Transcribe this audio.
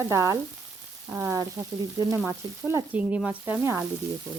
ডাল আর শাশুড়ির জন্য মাছের ঝোল, আর চিংড়ি মাছটা আমি আলু দিয়ে করব।